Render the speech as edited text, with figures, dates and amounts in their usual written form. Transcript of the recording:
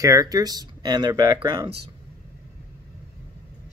Characters and their backgrounds.